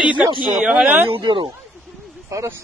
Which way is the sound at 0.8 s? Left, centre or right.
Right.